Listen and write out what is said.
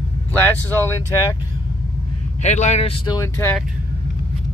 Glass is all intact. Headliner's still intact.